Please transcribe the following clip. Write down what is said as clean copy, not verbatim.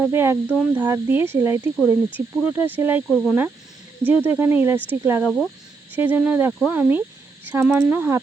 একদম ধার দিয়ে সেলাইটি করে নিচ্ছি। পুরোটা সেলাই করব না, যেহেতু এখানে ইলাস্টিক লাগাবো, সেজন্য দেখো আমি সামান্য হাফ।